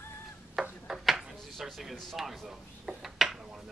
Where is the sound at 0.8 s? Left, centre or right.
Centre.